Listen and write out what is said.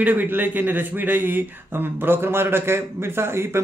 വീട്ടിലേക്ക് തന്നെ രശ്മിയുടെ ഈ ബ്രോക്കർമാരുടെ ഒക്കെ മീൻസ് ഈ.